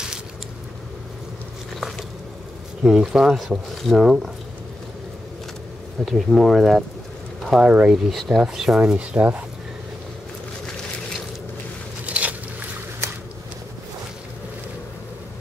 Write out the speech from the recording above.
Any fossils? No. But there's more of that pyrite stuff, shiny stuff.